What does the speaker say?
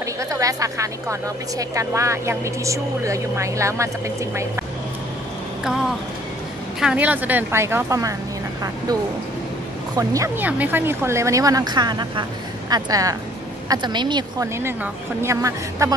วันนี้ก็จะแวะสาขานี้ก่อนเราไปเช็คกันว่ายังมีทิชชู่เหลืออยู่ไหมแล้วมันจะเป็นจริงไหม ก็ ทางที่เราจะเดินไปก็ประมาณนี้นะคะ ดู คนเงียบๆไม่ค่อยมีคนเลยวันนี้วันอังคารนะคะ อาจจะไม่มีคนนิดนึงเนาะคนเงียบมากแต่